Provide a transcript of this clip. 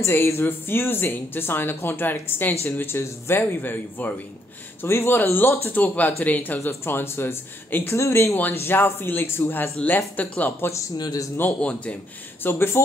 Is refusing to sign a contract extension, which is very, very worrying. So we've got a lot to talk about today in terms of transfers, including one João Felix who has left the club. Pochettino does not want him. So before